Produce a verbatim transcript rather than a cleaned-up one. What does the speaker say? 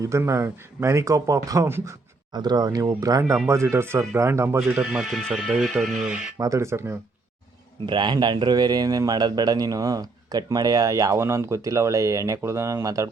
ಇದನ್ನು ಮ್ಯಾನಿಕೋ ಪಾಪಮ್ ಅದರ ನೀವು brand ambassador sir, brand ambassador ಮಾಡ್ತೀನಿ ಸರ್. ದಯವಿಟ್ಟು ನೀವು ಮಾತಾಡಿ ಸರ್ ನೀವು. ಬ್ರ್ಯಾಂಡ್ ಅಂಡರ್ವೇರ್ ಏನೇ ಮಾಡೋದು ಬೇಡ ನೀನು. ಕಟ್ ಮಾಡಿ. ಯಾವನೋ ಅಂತ ಗೊತ್ತಿಲ್ಲ, ಒಳ್ಳೆ ಎಣ್ಣೆ ಕುಡ್ದವಂಗೆ ಮಾತಾಡ್.